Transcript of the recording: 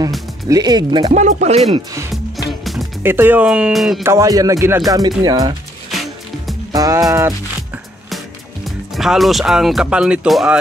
liig ng manok pa rin. Ito yung kawayan na ginagamit niya at halos ang kapal nito ay